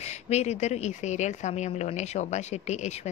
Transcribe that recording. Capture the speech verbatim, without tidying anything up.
వీరిద్దరూ ఈ సీరియల్ సమయంలోనే శోభా శెట్టి, యశ్వంత్.